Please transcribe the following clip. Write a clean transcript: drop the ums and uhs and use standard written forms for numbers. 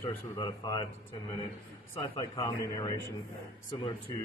Starts with about a 5 to 10 minute sci-fi comedy narration, similar to